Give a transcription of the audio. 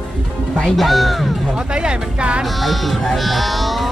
ไซส์ใหญ่ อ๋อไซส์ใหญ่เหมือนกัน ไซส์ free size ครับ อ๋อ